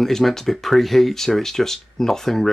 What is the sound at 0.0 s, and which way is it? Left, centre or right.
Speech, centre.